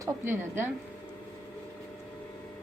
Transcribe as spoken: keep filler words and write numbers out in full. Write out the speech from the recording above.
Top lineden.